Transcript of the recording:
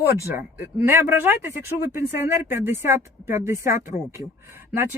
Отже, не ображайтесь, якщо ви пенсіонер 50 років. Значить,